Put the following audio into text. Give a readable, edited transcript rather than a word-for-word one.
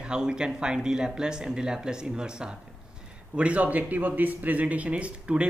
How we can find the Laplace and the Laplace inverse are there. What is the objective of this presentation is, today